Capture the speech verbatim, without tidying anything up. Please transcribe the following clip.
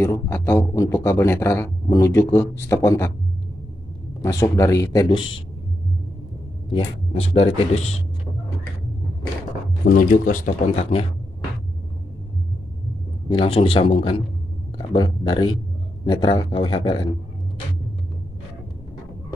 Biru atau untuk kabel netral menuju ke stop kontak. Masuk dari tedus ya, masuk dari tedus menuju ke stop kontaknya. Ini langsung disambungkan kabel dari netral K W H P L N.